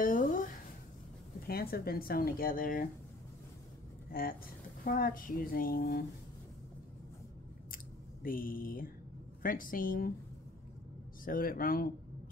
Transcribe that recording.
So the pants have been sewn together at the crotch using the French seam. Sewed it wrong.